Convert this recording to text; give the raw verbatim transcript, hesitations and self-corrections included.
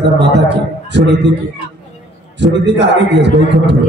তার মাতাকে, সুনীতিকে। সুনীতিকে আগে গিয়েছে বৈকুণ্ঠ।